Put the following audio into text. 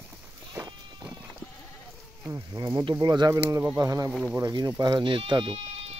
La moto por la llave no le va a pasar nada porque por aquí no pasa ni el tato.